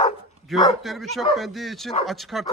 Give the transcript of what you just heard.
Gözlüklerimi çok beğendiği için açık artırma.